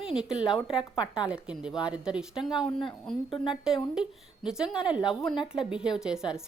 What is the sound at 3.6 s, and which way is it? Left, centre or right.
A woman's voice, centre.